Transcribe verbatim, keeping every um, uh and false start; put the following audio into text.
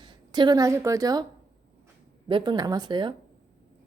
퇴근하실 거죠? 몇 분 남았어요?